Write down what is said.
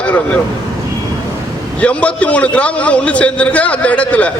83 கிராமமும் ஒண்ணு சேர்ந்திருக்கு அந்த இடத்துல.